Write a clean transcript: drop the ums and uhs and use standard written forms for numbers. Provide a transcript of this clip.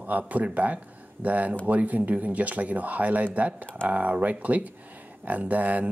put it back, then what you can do, you can just like, highlight that, right click, and then